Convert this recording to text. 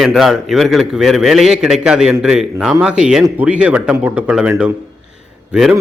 என்றால் இவர்களுக்கு வேறு வேலையே கிடைக்காது என்று நாம ஏன் குறுகிய வட்டம் போட்டுக்கொள்ள வேண்டும்? வெறும்.